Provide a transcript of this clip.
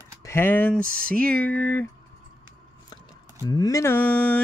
Pansear. Minun.